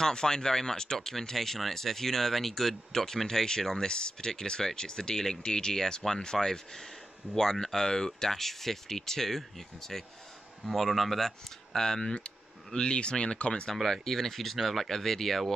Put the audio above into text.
Can't find very much documentation on it, so if you know of any good documentation on this particular switch, it's the D-Link DGS1510-52. You can see model number there. Leave something in the comments down below, even if you just know of like a video.